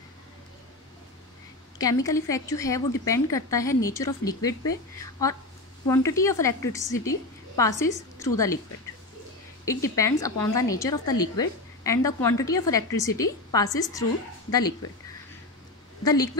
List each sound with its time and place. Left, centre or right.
1.8 s a woman's voice: centre
9.7 s a woman's voice: centre
16.0 s a woman's voice: centre